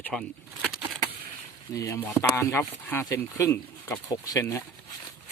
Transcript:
ช่อน นี่หมอตาลครับ5 เซนครึ่งกับ6 เซนนะ